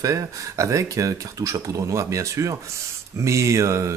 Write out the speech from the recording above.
Avec cartouche à poudre noire bien sûr, mais